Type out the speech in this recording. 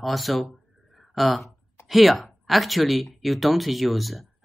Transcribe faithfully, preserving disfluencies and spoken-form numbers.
Also, uh, here actually you don't use.